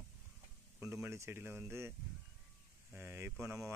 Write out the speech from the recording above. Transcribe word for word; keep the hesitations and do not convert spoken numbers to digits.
குண்டுமல்லி செடியில் வந்து இப்போ நம்ம.